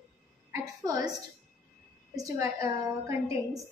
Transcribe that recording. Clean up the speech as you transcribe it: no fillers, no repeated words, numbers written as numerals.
At first, it contains